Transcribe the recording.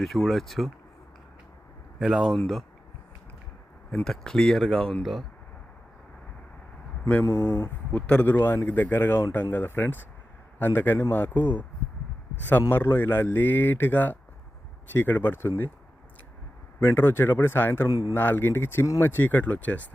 చూడొచ్చు ఎలా ఉందో, ఎంత క్లియర్గా ఉందో. మేము ఉత్తర ధృవానికి దగ్గరగా ఉంటాం కదా ఫ్రెండ్స్, అందుకని మాకు సమ్మర్లో ఇలా లేటుగా చీకటి పడుతుంది. వింటర్ వచ్చేటప్పుడు సాయంత్రం 4ంటికి చిమ్మ చీకట్లు వచ్చేస్తాయి.